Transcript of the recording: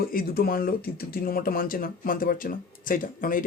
এই দুটো মানলো, 3 নম্বরটা মানছে না, মানতে পারছে না, সেইটা কারণ এইটা।